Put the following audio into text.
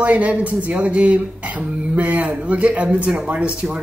LA and Edmonton's the other game. And man, look at Edmonton at minus 200.